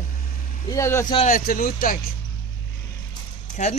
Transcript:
I da doći onaj trenutak kad.